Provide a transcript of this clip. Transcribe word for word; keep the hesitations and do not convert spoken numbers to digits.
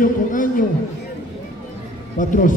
Con año. Patrocinio.